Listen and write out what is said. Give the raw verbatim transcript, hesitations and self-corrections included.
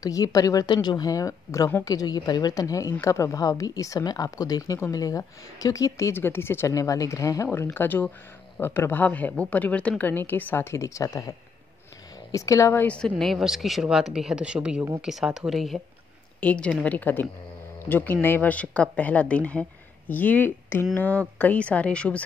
तो ये परिवर्तन जो हैं, ग्रहों के जो ये परिवर्तन हैं, इनका प्रभाव भी इस समय आपको देखने को मिलेगा, क्योंकि ये तेज गति से चलने वाले ग्रह हैं और इनका जो प्रभाव है वो परिवर्तन करने के साथ ही दिख जाता है। इसके अलावा इस नए वर्ष की शुरुआत बेहद शुभ योगों के साथ हो रही है। एक जनवरी का दिन जो कि नए वर्ष का पहला दिन है, ये दिन कई सारे शुभ।